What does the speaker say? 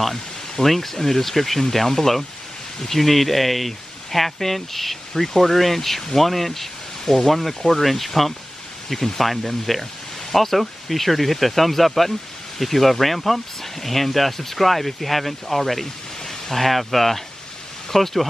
Links in the description down below. If you need a 1/2 inch, 3/4 inch, 1 inch, or 1 1/4 inch pump, you can find them there. Also, be sure to hit the thumbs up button if you love ram pumps, and subscribe if you haven't already. I have close to